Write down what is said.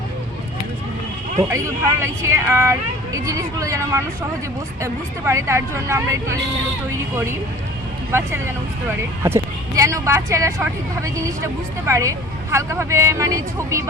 আর এগুলো ভালো লাগছে। আর এই জিনিসগুলো যেন মানুষ সহজে বুঝতে পারে, তার জন্য আমরা এই টেলিংগুলো তৈরি করি, বাচ্চারা যেন বুঝতে পারে। আচ্ছা। যেন বাচ্চারা সঠিকভাবে জিনিসটা বুঝতে পারে, হালকাভাবে মানে ছবি।